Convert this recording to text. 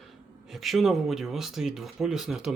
Якщо на вводі у вас стоїть двохполюсний.